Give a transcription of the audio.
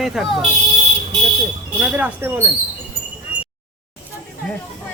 থাকবা, ঠিক আছে? ওনাদের আসতে বলেন। হ্যাঁ।